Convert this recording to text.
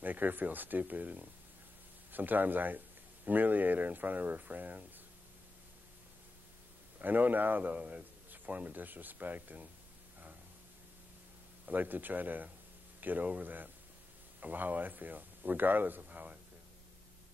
Make her feel stupid, and sometimes I humiliate her in front of her friends. I know now, though, it's a form of disrespect, and I'd like to try to get over that, of how I feel, regardless of how I feel.